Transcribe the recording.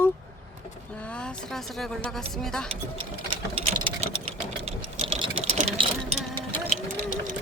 아슬아슬하게 올라갔습니다.